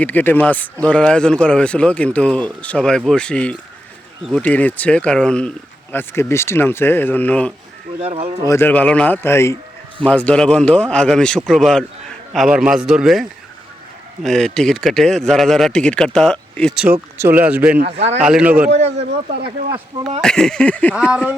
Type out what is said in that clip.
Ticket কেটে মাছ ধরার আয়োজন করা হয়েছিল, কিন্তু সবাই বড়শি গুটিয়ে নিচ্ছে, কারণ আজকে বৃষ্টি নামছে, এজন্য ওয়েদার ভালো না, তাই মাছ ধরা বন্ধ। আগামী শুক্রবার আবার মাছ ধরবে টিকিট কেটে। যারা যারা টিকিট কাটতে ইচ্ছুক চলে আসবেন আলীনগর। তারা কেউ আসবো না। আর।